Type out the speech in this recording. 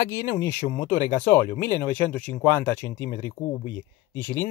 Plug-in unisce un motore gasolio 1950 cm3 di cilindrata.